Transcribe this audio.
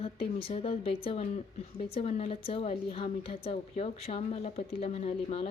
ते मिसळताच बेचवन्नाला चव आली. हा मिठाचा उपयोग. श्यामबाला पतीला म्हणाली, मला.